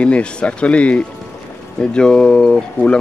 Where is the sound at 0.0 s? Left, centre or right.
Centre.